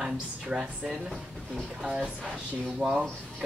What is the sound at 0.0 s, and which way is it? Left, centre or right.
Speech, centre.